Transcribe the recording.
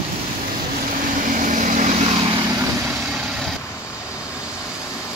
(no speech)